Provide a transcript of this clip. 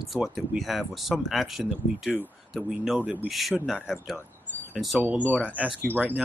thought that we have or some action that we do that we know that we should not have done. And so, oh Lord, I ask you right now.